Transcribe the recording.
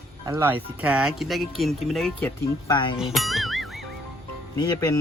อร่อยสิคะ กินได้ก็กิน กินไม่ได้ก็เขี่ยทิ้งไป นี่จะเป็น